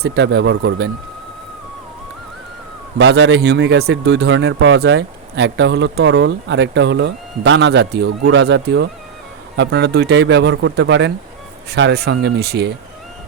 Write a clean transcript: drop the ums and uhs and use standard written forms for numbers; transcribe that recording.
অ্যাসিডটা ব্যবহার করবেন। বাজারে হিউমিক অ্যাসিড দুই ধরনের পাওয়া যায়, একটা হলো তরল আর একটা হলো দানা জাতীয়, গুঁড়া জাতীয়। আপনারা দুইটাই ব্যবহার করতে পারেন সারের সঙ্গে মিশিয়ে।